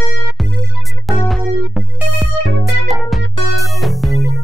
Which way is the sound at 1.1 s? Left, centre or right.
Centre.